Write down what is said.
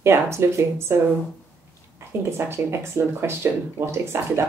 Yeah, absolutely. So I think it's actually an excellent question what exactly that